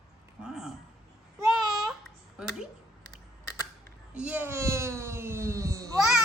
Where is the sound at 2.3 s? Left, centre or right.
Centre.